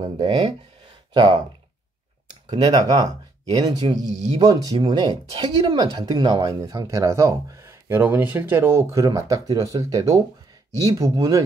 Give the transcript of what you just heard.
자, 근데다가 얘는 지금 이 2번 지문에 책 이름만 잔뜩 나와 있는 상태라서 여러분이 실제로 글을 맞닥뜨렸을 때도 이 부분을